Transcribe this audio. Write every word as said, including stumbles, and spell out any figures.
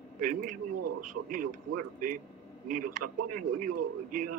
El mismo sonido fuerte, ni los tapones de oído llegan.